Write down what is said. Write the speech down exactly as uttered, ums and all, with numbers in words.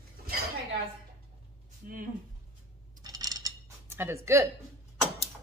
Okay, guys. Mm. That is good.